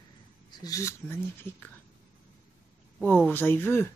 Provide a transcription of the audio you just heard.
C'est juste magnifique, quoi. Wow, ça y veut.